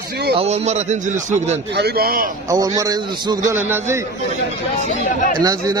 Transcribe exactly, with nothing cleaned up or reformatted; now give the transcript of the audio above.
أول مرة تنزل السوق ده انت؟ حبيبي آه. أول مرة ينزل السوق دول الناس دي؟ الناس دي.